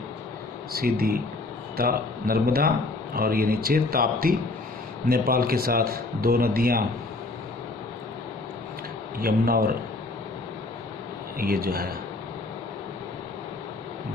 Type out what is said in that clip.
सीधी नर्मदा और ये नीचे ताप्ती। नेपाल के साथ दो नदियां यमुना और ये जो है।